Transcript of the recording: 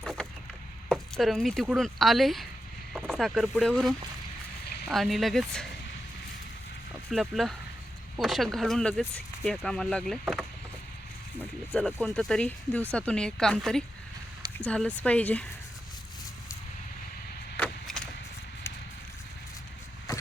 तर मी तिकडून आले साखरपुड्यावरून आणि लगेच आपलं आपलं पोशाख घालून लगेच या कामाला लागले. म्हटलं चला, कोणतं तरी दिवसातून एक काम तरी झालंच पाहिजे.